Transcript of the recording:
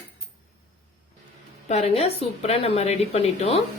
பாருங்க, சூப்பரா நம்ம ரெடி பண்ணிட்டோம்.